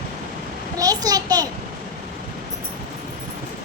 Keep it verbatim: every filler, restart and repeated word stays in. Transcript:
Bracelet.